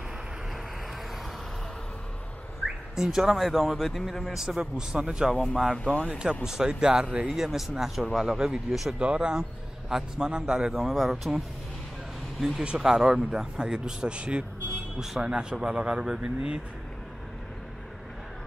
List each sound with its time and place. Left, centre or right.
3.0 s speech: centre
4.4 s speech: centre
9.0 s speech: right
9.4 s speech: centre
10.7 s speech: centre
12.4 s speech: centre